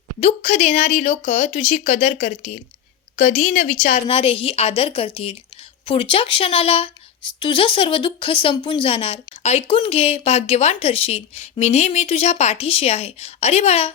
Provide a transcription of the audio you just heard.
दुःख देणारी लोक तुझी कदर करतील, कधी न विचारणारेही आदर करतील. पुढच्या क्षणाला तुझं सर्व दुःख संपून जाणार. ऐकून घे, भाग्यवान ठरशील. मी नेहमी तुझ्या पाठीशी आहे. अरे बाळा.